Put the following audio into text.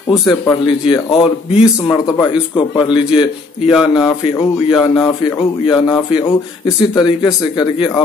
उसे पढ़ लीजिए और 20 मरतबा इसको पढ़ लीजिए, या नाफिउ या नाफिउ या नाफिउ। इसी तरीके से करके आप।